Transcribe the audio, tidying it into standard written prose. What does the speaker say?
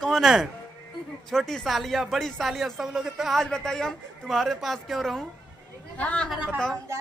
कौन है? छोटी सालिया, बड़ी सालिया, सब लोग। तो आज बताइए हम तुम्हारे पास क्यों रहूं? बताओ।